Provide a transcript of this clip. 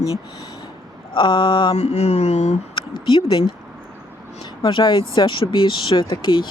А південь вважається, що більш такий.